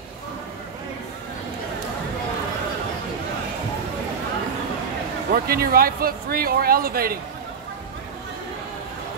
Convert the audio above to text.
Working your right foot free or elevating.